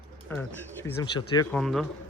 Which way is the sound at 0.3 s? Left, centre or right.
Centre.